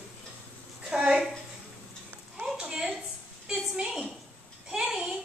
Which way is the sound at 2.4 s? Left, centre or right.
Centre.